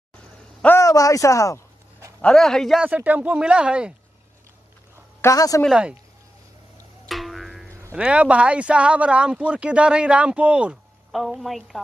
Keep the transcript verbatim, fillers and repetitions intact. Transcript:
ओ भाई साहब, अरे हैजा से टेम्पू मिला है? कहाँ से मिला है? अरे भाई साहब, रामपुर किधर है? रामपुर। Oh my God.